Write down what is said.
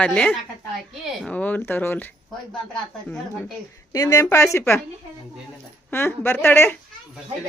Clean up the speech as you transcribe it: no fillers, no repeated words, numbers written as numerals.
ಅಲ್ಲಿ ಹೋಗ್ಲಿ ತಗೋರಿ, ಹೋಗ್ರಿ. ಹೋಗಿ ಬಂದ್ರ ಆತ ಅಂತ ಹೇಳಿ ಹೊಂಟೇವಿ. ನಿಂದೇನು ಪಾಸಿಪ್ಪ? ಹಾಂ, ಬರ್ತಡೆ.